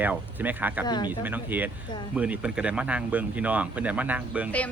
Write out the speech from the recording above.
วใช่ไหมคะกับพี่หมีใช่ไหมน้องเคส จ้ะ มือนี่เพิ่นก็ได้มานั่งเบิงพี่น้องเพิ่นได้มานั่งเบิง เต็ม